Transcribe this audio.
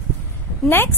Next.